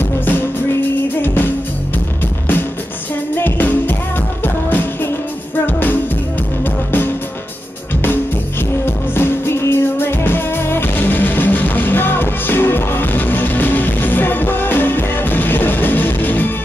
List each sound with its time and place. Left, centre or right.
0.0 s music: left
3.3 s music: left
8.8 s music: left